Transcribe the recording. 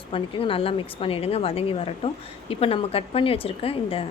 பண்ணிக்கோங்க. நல்லா மிக்ஸ் பண்ணிவிடுங்க. வதங்கி வரட்டும். இப்போ நம்ம கட் பண்ணி வச்சுருக்க இந்த